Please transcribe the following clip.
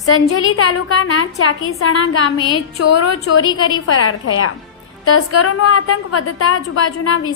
સંજેલી તાલુકાના ચાકીસણા ગામે ચોરો ચોરી કરી ફરાર થયા. તસ્કરોનો આતંક વધતા આજુબાજુના.